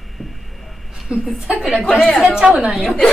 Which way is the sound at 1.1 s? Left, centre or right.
Right.